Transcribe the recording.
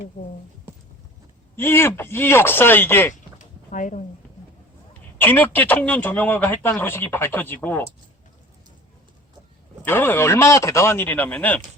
이 역사 이게 아이러니. 뒤늦게 청년 조명화가 했다는 소식이 밝혀지고, 여러분 얼마나 대단한 일이냐면은.